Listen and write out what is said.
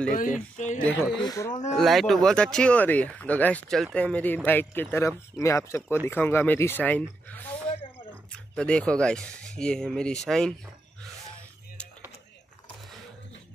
लेके देखो लाइट तो बहुत अच्छी हो रही है। तो गाइस चलते हैं मेरी बाइक की तरफ, मैं आप सबको दिखाऊंगा मेरी साइन। तो देखो गाइस ये है मेरी साइन।